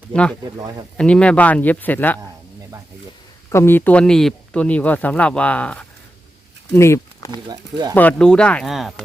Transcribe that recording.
เย็บเสร็จเรียบร้อยครับ อันนี้แม่บ้านเย็บเสร็จแล้ว นี่แม่บ้านเขาเย็บ ก็มีตัวหนีบตัวหนีบก็สำหรับว่าหนีบ หนีบไว้เพื่อ เปิดดูได้ เปิ